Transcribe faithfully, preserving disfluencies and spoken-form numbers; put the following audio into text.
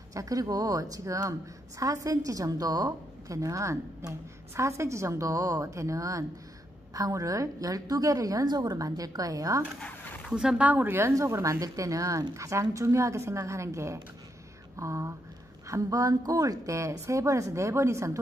자, 그리고 지금 사 센티미터 정도 되는, 네, 사 센티미터 정도 되는 방울을 열두 개를 연속으로 만들 거예요. 풍선 방울을 연속으로 만들 때는 가장 중요하게 생각하는 게, 어, 한번 꼬을 때 세 번에서 네 번 이상